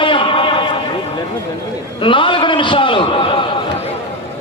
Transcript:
4 నిమిషాలు.